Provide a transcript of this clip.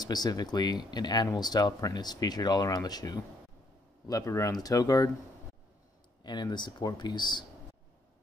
Specifically, an animal style print is featured all around the shoe. Leopard around the toe guard, and in the support piece.